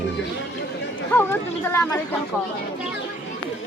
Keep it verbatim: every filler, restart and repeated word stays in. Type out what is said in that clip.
খাও তুমি তাহলে আমার এখান কও।